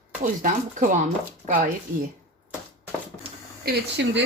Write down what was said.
O yüzden bu kıvamı gayet iyi. Evet, şimdi